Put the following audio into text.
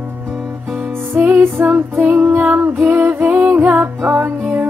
Say something, I'm giving up on you.